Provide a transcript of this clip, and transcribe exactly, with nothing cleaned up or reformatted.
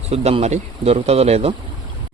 చూద్దాం మరి దొరుకుతుందో లేదో.